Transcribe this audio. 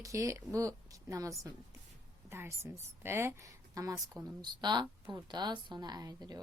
Ki bu namazın dersimizde, namaz konumuzda burada sona erdiriyoruz.